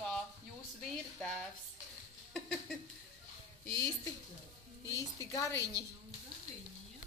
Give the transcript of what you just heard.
Kā jūsu vīra tēvs. Īsti, īsti gariņi. Nu, gariņi, jā.